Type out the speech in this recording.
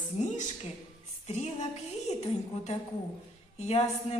Сніжки стріла квітоньку таку, ясним.